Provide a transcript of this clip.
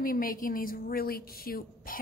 Be making these really cute